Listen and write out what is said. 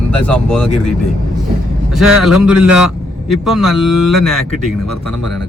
എന്താ സംഭവം എന്നൊക്കെ കരുതിയിട്ടേ. പക്ഷെ അൽഹംദുലില്ലാ ഇപ്പം നല്ല നാക്ക് കിട്ടിക്കണ് വർത്താനം പറയാനൊക്കെ.